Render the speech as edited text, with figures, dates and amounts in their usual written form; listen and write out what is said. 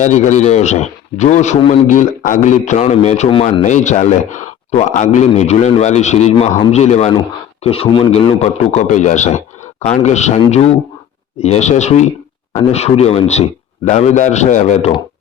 તૈયારી કરી રહ્યો છે. જો શુભમન ગિલ આગલી ત્રણ મેચોમાં નહીં ચાલે તો આગલી ન્યૂઝીલેન્ડવાળી સિરીઝમાં સમજી લેવાનું કે શુભમન ગિલનું પત્તું કપાઈ જશે, કારણ કે સંજુ, યશસ્વી અને સૂર્યવંશી દાવેદાર છે હવે તો.